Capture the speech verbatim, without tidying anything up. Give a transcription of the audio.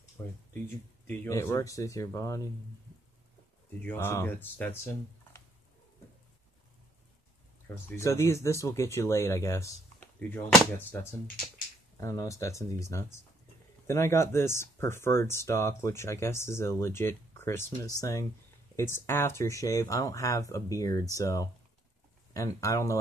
Wait, did you did you also It works with your body. Did you also Oh. get Stetson? Travis, did you also, So these, this will get you laid, I guess. Did you also get Stetson? I don't know, Stetson's these nuts. Then I got this preferred stock, which I guess is a legit Christmas thing. It's aftershave. I don't have a beard, so... And I don't know.